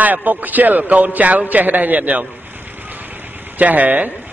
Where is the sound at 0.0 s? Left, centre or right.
Right.